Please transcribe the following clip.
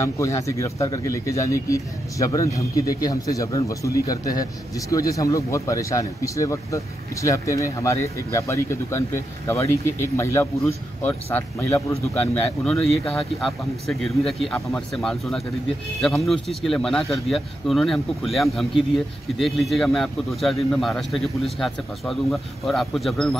हमको यहाँ से गिरफ्तार करके लेके जाने की जबरन धमकी देके हमसे जबरन वसूली करते हैं, जिसकी वजह से हम लोग बहुत परेशान हैं। पिछले हफ्ते में हमारे एक व्यापारी के दुकान पे कबाड़ी के एक महिला पुरुष और सात महिला पुरुष दुकान में आए। उन्होंने ये कहा कि आप हमसे गिरवी रखिए, आप हमारे से माल सोना खरीदिए। जब हमने उस चीज़ के लिए मना कर दिया तो उन्होंने हमको खुलेआम धमकी दी है कि देख लीजिएगा, मैं आपको 2-4 दिन में महाराष्ट्र के पुलिस के हाथ से फंसवा दूंगा और आपको जबरन।